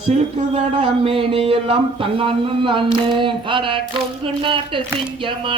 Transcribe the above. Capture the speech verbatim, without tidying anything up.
சிலுக்குதட மேனி எல்லாம் தன்னான்னு. அட கொங்கு நாட்டு சிங்கம்.